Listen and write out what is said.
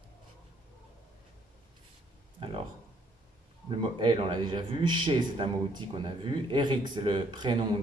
Alors, le mot elle, on l'a déjà vu. Chez, c'est un mot outil qu'on a vu. Eric, c'est le prénom.